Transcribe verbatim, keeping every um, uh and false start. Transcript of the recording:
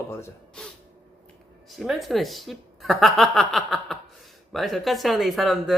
바르자. 시멘트는 씨. 말 저같이 하네, 이 사람들.